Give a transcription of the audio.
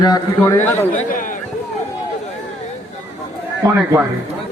কি করে অনেক বাইরে।